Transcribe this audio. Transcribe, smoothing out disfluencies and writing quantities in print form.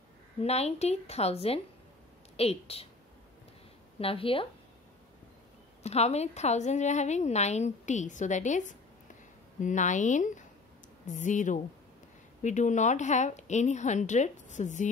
90,008. Now here, how many thousands we are having? 90. So that is 9 0. We do not have any hundred, so 0.